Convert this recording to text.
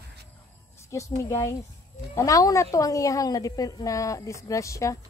Excuse me, guys. Tanaw na to ang iyahang na disgrasya.